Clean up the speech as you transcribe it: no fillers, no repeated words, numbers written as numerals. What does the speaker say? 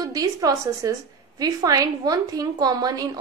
To these processes, we find one thing common in